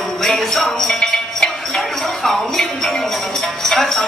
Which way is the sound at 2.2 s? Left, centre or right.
Centre.